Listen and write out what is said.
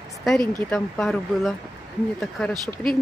Старенький там пару было. Мне так хорошо приняли.